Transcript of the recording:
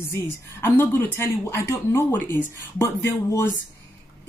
Disease. I'm not going to tell you, I don't know what it is, but there was.